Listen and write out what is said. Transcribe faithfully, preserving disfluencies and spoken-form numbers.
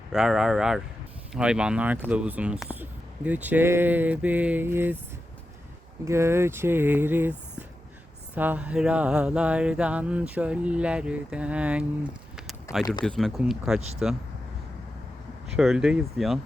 Rar rar rar. Hayvanlar kılavuzumuz. Göçebeyiz, göçeriz sahralardan, çöllerden. Ay dur, gözüme kum kaçtı. Çöldeyiz ya.